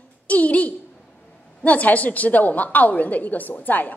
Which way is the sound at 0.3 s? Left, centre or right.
Left.